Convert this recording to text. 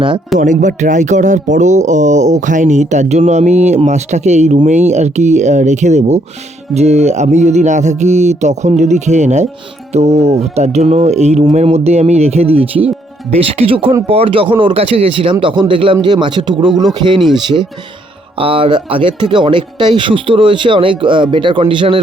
না। অনেকবার ট্রাই করার পরও ও খায়নি, তার জন্য আমি মাছটাকে এই রুমেই আর কি রেখে দেবো, যে আমি যদি না থাকি তখন যদি খেয়ে নেয়, তো তার জন্য এই রুমের মধ্যেই আমি রেখে দিয়েছি। বেশ কিছুক্ষণ পর যখন ওর কাছে গেছিলাম তখন দেখলাম যে মাছের টুকরোগুলো খেয়ে নিয়েছে, আর আগের থেকে অনেকটাই সুস্থ রয়েছে, অনেক বেটার কন্ডিশনে।